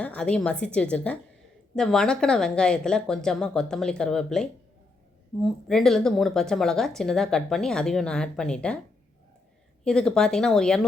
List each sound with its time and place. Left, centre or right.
0.0 s a woman's voice: centre
9.8 s a woman's voice: centre